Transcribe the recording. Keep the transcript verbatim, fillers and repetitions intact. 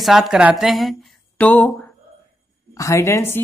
साथ कराते हैं तो hide and seek.